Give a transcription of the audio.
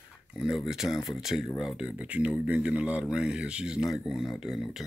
Whenever it's time for to take her out there. But you know, we've been getting a lot of rain here. She's not going out there no time.